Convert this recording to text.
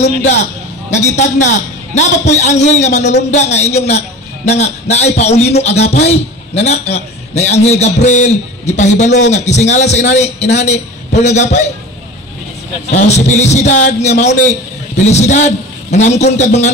Manulunda nga gitagna, naa pa po'y anghel nga manulunda nga inyong na ay Paulino Agapay na Anghel Gabriel gipahibalo nga kisingalan sa inahani Paulino Agapay. O si Felicidad nga mao ni Felicidad manamkon kag mga.